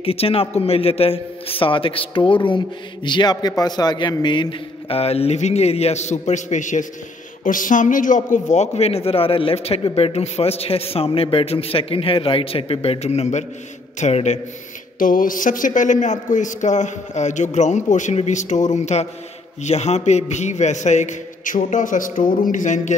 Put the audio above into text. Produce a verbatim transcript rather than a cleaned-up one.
Kitchen आपको मिल जाता है, साथ एक स्टोर रूम। ये आपके पास आ गया main living area, super spacious. और सामने जो आपको वॉक वे नज़र आ रहा है, लेफ़्ट साइड पे बेडरूम फर्स्ट है, सामने बेडरूम सेकंड है, राइट साइड पे bedroom number third है। तो सबसे पहले मैं आपको इसका जो ग्राउंड पोर्शन में भी स्टोर रूम था, यहाँ पे भी वैसा एक छोटा सा store room design किया।